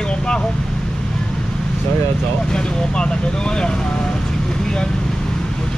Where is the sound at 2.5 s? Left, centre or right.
Left.